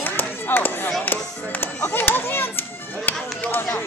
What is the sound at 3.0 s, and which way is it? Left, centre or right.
Chop, left.